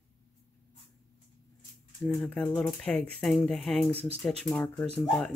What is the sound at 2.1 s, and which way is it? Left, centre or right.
Speech, centre.